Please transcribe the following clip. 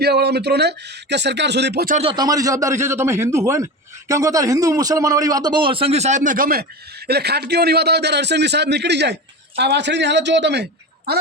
મીડિયાવાળા મિત્રોને કે સરકાર સુધી પહોંચાડજો, તમારી જવાબદારી છે જો તમે હિન્દુ હોય ને. કેમ કે અત્યારે હિન્દુ મુસલમાનવાળી વાતો બહુ હર્ષ સંઘવી સાહેબને ગમે, એટલે ખાટકીઓની વાત આવે ત્યારે હર્ષ સંઘવી સાહેબ નીકળી જાય. આ વાછડીની હાલત જુઓ તમે. આના.